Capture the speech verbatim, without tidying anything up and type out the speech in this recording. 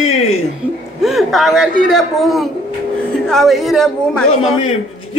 I will eat a boom. I will eat a boom. No, mommy.